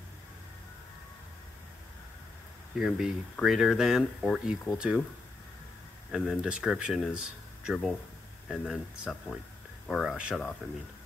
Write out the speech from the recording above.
You're going to be greater than or equal to, and then description is dribble, and then set point, or shut off, I mean.